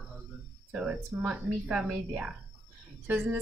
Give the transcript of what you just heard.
So it's mi familia. So it's in the